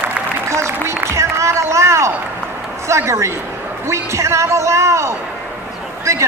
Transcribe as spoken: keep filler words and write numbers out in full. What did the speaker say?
Because we cannot allow thuggery. We cannot allow bigotry.